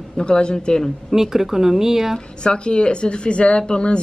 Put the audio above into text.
No colégio inteiro. Microeconomia. Só que se tu fizer pelo menos